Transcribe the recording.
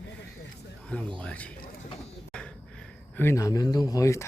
하나 먹어야지. 여기 남현동 거의 다.